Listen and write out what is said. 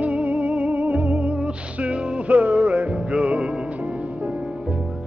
Silver and gold.